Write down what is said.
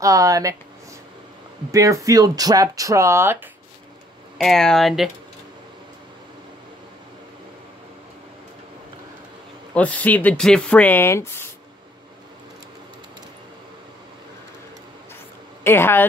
Barefield Trap Truck, and let's see the difference. It has